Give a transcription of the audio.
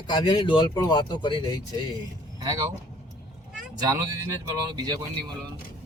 કાવ્યની ડોલ પણ વાતો કરી રહી છે. હે કહું, જાનુ દીદીને જ મળવાનું, બીજા કોઈ નહીં મળવાનું.